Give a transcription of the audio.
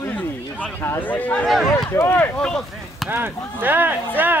Set, set.